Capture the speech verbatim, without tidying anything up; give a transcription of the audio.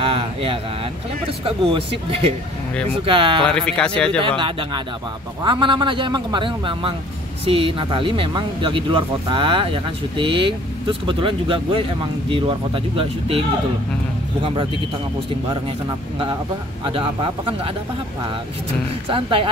Ya kan? Kalian pada suka gosip deh. Ya, suka klarifikasi aja, Bang. Nggak ada, nggak ada apa-apa kok. Aman-aman aja. Emang kemarin memang si Nathalie memang lagi di luar kota, ya kan, syuting. Terus kebetulan juga gue emang di luar kota juga syuting gitu loh. Hmm. Bukan berarti kita nggak posting bareng ya, kenapa nggak apa ada apa-apa kan, nggak ada apa-apa gitu. Hmm. Santai.